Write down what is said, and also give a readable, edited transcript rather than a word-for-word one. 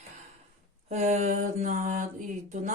І до